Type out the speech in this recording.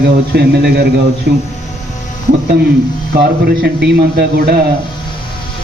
కావచ్చు, ఎమ్మెల్యే గారు కావచ్చు, మొత్తం కార్పొరేషన్ టీం అంతా కూడా.